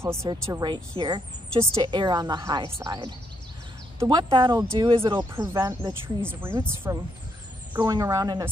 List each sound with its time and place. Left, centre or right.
0.0 s speech: centre